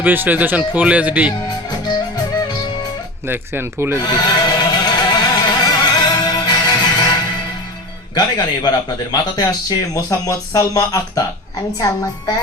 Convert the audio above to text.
20 resolution, full HD. দেখছেন, ফুল HD. গানে গানে এবার আপনাদের মাতাতে আসছে মোসাম্মদ সালমা আক্তার। আমি সালমা আক্তার।